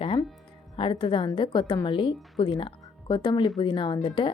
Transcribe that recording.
அடுத்ததாக வந்து கொத்தமல்லி புதினா. கொத்தமல்லி புதினா வந்துட்டு.